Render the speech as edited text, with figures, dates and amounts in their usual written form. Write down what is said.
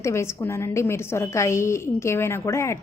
అయితే వేసుకున్నానండి. మీరు సొరకాయ ఇంకేవైనా కూడా యాడ్.